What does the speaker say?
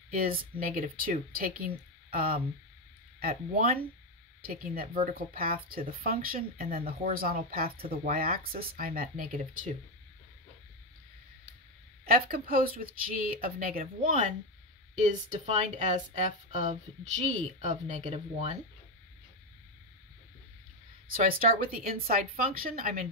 is negative 2, taking at 1, taking that vertical path to the function, and then the horizontal path to the y-axis, I'm at negative 2. F composed with g of negative 1 is defined as f of g of negative 1. So I start with the inside function. I'm in